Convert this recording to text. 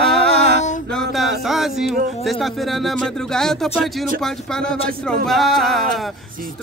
Não tá sozinho. Sexta-feira na madrugada eu tô partindo, pode pra nós vai se trombar.